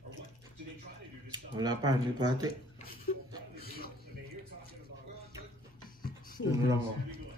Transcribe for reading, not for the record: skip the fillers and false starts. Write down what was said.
Wala pa, hindi pa hati. Ito na lang oh.